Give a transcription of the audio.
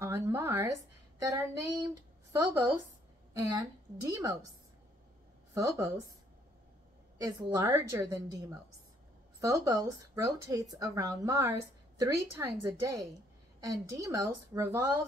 On Mars that are named Phobos and Deimos. Phobos is larger than Deimos. Phobos rotates around Mars 3 times a day, and Deimos revolves